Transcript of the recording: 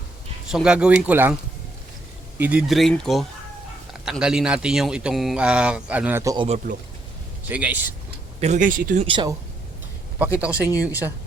So ang gagawin ko lang, i-drain ko, tatanggalin natin yung itong ano na to, overflow. So guys, pero guys, ito yung isa oh. Pakita ko sa inyo yung isa.